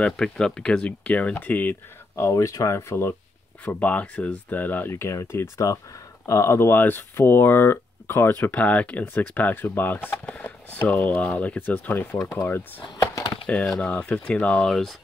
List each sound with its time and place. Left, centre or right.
0.0 s speech: centre
2.1 s speech: left
3.6 s speech: centre
12.2 s speech: left
12.4 s speech: left
12.9 s a sound: left
13.5 s speech: centre